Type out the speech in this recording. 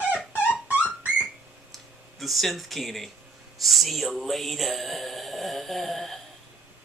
The Synthkini. See you later.